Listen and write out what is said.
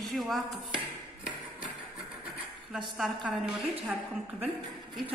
يجي واقف. خلاص الطريقة راني وريتها لكم قبل.